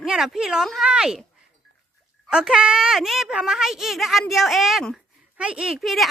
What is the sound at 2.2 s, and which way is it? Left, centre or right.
A woman's voice, centre.